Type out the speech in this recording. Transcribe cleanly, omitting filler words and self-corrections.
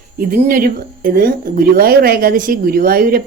ഇതിനൊരു ഇത് ഗുരുവായൂർ ഏകാദശി. ഗുരുവായൂരപ്പ.